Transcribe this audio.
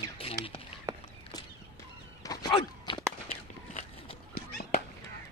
Nine.